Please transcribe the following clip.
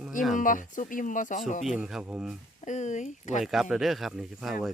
อิ่มบ่ ซุปอิ่มบ่สองดอก ซุปอิ่มครับผม เอ้ย อวยกลับแล้วเด้อครับ นี่สิพาอวย